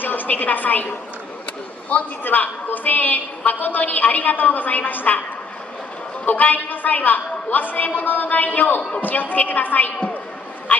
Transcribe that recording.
場してください。本日はご声援誠にありがとうございました。お帰りの際はお忘れ物のないようお気をつけください。